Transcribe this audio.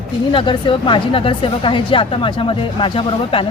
तिन्ही नगरसेवक माजी नगरसेवक आहेत, जे आता माझ्याबरोबर पॅनल.